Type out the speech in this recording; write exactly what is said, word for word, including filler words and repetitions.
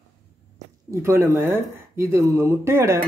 இப்போ நம்ம இது முட்டையோட.